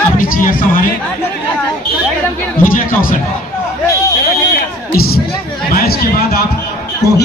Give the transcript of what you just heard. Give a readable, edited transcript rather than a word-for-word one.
अपनी चेयर संभाले। विजय कौशल, इस मैच के बाद आपको ही।